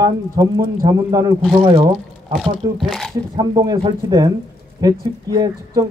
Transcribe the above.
전문 자문단을 구성하여 아파트 113동에 설치된 계측기의 측정.